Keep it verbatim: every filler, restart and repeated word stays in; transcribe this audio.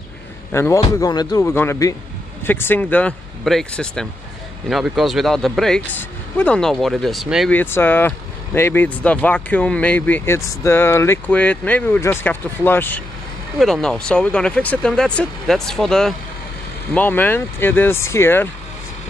And what we're gonna do, we're gonna be fixing the brake system, you know, because without the brakes, we don't know what it is. Maybe it's a, maybe it's the vacuum, maybe it's the liquid, maybe we just have to flush. We don't know. So we're gonna fix it, and that's it. That's for the moment. It is here.